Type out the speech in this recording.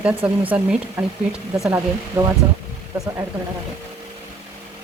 त्यात चवीनुसार मीठ आणि पीठ जसं लागेल गव्हाचं तसं ॲड करणार आहे.